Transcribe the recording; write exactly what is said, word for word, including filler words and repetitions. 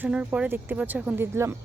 কষানোর পরে দেখতে পাচ্ছ এখন দিয়ে দিলাম।